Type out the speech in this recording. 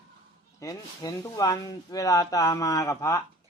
เห็นทุกวันเวลาตามากับพระ